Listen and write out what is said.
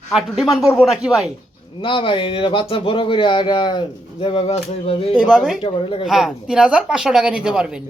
আর একটু ডিমান্ড করবো নাকি ভাই? না ভাই, এটা বাচ্চা বড় করে এটা যেভাবে আছে এইভাবে। এইভাবে। হ্যাঁ, 3500 টাকা নিতে পারবেন।